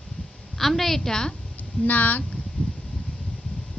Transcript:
আমরা এটা নাক।